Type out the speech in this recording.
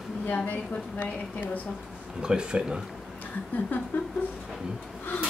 Yeah, very good, very active also. And quite fat, huh?